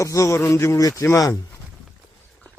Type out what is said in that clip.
없어서 그런지 모르겠지만.